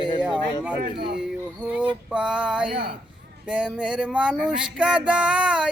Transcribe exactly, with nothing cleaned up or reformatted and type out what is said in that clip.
আমার কি উপায়, প্রেমের মানুষ কাদাই।